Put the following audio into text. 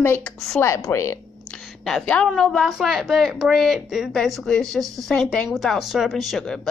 Make flatbread. Now, if y'all don't know about flatbread, basically it's just the same thing without syrup and sugar.